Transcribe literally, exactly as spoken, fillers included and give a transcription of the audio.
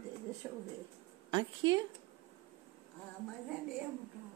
Deixa eu ver. Aqui. Ah, mas é mesmo, cara.